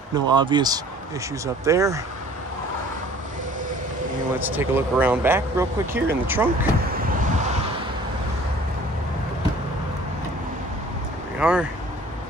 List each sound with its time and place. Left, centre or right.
0.1 s speech: centre
4.4 s speech: centre
6.8 s vehicle: right
11.3 s speech: centre